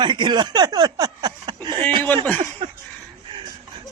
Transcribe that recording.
Michael. Naiwan pa.